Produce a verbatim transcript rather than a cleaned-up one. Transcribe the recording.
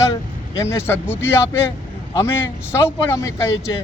એમને સદબુદ્ધિ આપે. અમે સૌ પણ અમે કહીએ છીએ.